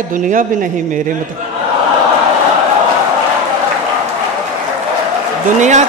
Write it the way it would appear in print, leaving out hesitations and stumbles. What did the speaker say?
दुनिया भी नहीं मेरे मुताबिक। दुनिया।